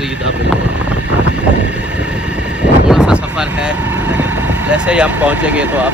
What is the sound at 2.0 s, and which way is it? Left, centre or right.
Vehicle, centre.